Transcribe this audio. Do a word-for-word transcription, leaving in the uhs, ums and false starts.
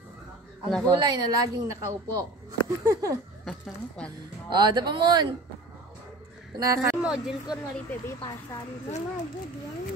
Ang gulay na laging nakaupo. Oh, dapamon. Naka Module ko nari P B pasan. Mama, good.